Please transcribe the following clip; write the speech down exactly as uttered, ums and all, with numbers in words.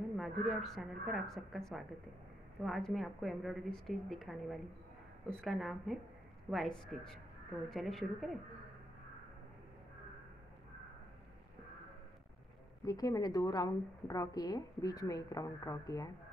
माधुरी arts channel पर आप सबका स्वागत है। तो आज मैं आपको एम्ब्रॉयडरी स्टिच दिखाने वाली हूँ, उसका नाम है वाई स्टिच। तो चले शुरू करें। देखिए मैंने दो राउंड ड्रॉ किए, बीच में एक राउंड ड्रॉ किया है।